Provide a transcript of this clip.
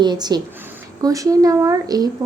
নিয়েছি। কষিয়ে নেওয়ার এই।